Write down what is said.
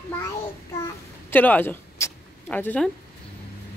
चलो आ जाओ, आ जाओ जान।